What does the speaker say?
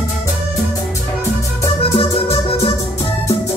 (no speech)